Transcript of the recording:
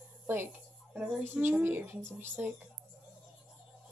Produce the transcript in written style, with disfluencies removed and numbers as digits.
Like, whenever I see chubby Asians, I'm just like,